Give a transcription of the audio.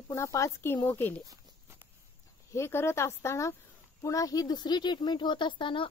पुन्हा 5 किमो केले. हे करत असताना पुन्हा ही दुसरी ट्रीटमेंट होत असताना.